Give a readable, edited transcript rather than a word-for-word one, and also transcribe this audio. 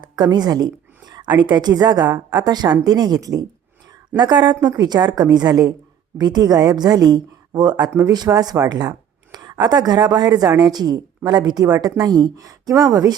कमी झाली आणि त्याची जागा आता शांतीने घेतली. नकारात्मक विचार कमी झाले, भीती गायब झाली व आत्मविश्वास वाढला. आता घराबाहेर जाण्याची मला भीती वाटत नाही किंवा भविष्य.